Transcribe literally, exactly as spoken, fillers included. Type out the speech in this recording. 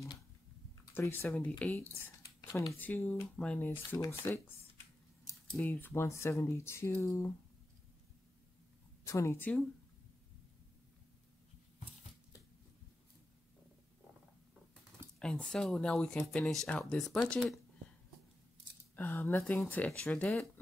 three seventy-eight twenty-two minus two oh six leaves one seventy-two twenty-two. And so now we can finish out this budget. Um, nothing to extra debt.